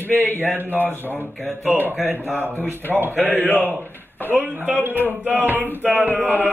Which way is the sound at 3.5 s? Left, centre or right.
Right.